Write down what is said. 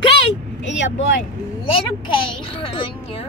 K. And your boy, Little K.